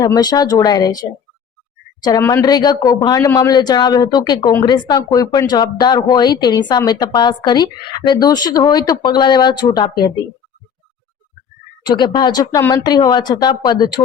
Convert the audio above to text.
હંમેશા જોડાઈ રહે છે. જ્યારે મનરેગા કૌભાંડ મામલે જણાવ્યું હતું કે કોંગ્રેસના કોઈ પણ જવાબદાર હોય તેની સામે તપાસ કરી અને દોષિત હોય તો પગલાં લેવા છૂટ આપી હતી. જોકે ભાજપના મંત્રી હોવા છતાં પદ.